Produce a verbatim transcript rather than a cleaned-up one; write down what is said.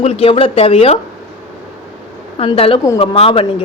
உங்களுக்கு எவ்வளோ தேவையோ அந்த அளவுக்கு உங்கள் மாவை நீங்கள்.